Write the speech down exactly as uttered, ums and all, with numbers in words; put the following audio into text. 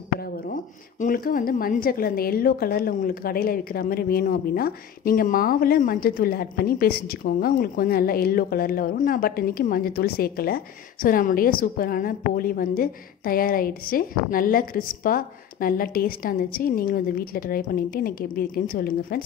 சூப்பராக வரும். உங்களுக்கு வந்து மஞ்சள் கலர், அந்த எல்லோ கலரில் உங்களுக்கு கடையில் விற்கிற மாதிரி வேணும் அப்படின்னா நீங்கள் மாவில் மஞ்சத்தூள் ஆட் பண்ணி பிசைஞ்சிக்கோங்க. உங்களுக்கு வந்து நல்லா எல்லோ கலரில் வரும். நான் பட் இன்றைக்கி மஞ்சத்தூள் சேர்க்கலை. ஸோ நம்முடைய சூப்பரான போலி வந்து தயாராகிடுச்சு. நல்லா கிறிஸ்பாக நல்லா டேஸ்ட்டாக இருந்துச்சு. நீங்களும் வந்து வீட்டில் ட்ரை பண்ணிவிட்டு எனக்கு எப்படி இருக்குன்னு சொல்லுங்கள் ஃப்ரெண்ட்ஸ்.